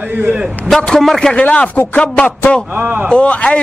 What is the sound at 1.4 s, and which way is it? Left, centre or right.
Speech, left.